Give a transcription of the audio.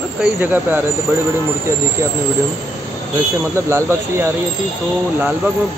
कई जगह पे आ रहे थे, बड़े बड़े मूर्तियाँ देखी आपने वीडियो में। वैसे मतलब लाल बाग से ही आ रही थी। तो लाल बाग में।